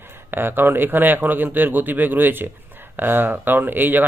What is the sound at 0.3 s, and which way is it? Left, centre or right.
A man's voice, right.